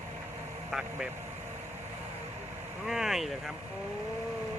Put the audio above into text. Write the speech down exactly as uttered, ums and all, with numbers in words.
ตักแบบ ง่ายเลยครับ โอ้